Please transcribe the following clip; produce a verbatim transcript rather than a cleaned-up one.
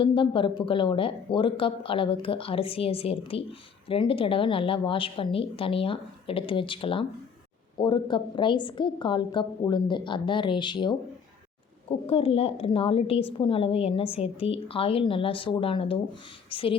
உளுந்தம் பருப்புகளோட ஒரு கப் அளவுக்கு அரிசியை சேர்த்தி ரெண்டு தடவை நல்லா வாஷ் பண்ணி தனியாக எடுத்து வச்சுக்கலாம். ஒரு கப் ரைஸ்க்கு கால் கப் உளுந்து, அதுதான் ரேஷியோ. குக்கரில் நாலு டீஸ்பூன் அளவு எண்ணெய் சேர்த்தி ஆயில் நல்லா சூடானதும் சிறிது.